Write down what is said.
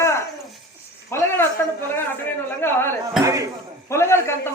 పొలగాడు వస్తాను, పొలగా అటువైన వాళ్ళం కావాలి. పొలగాడికి అంత.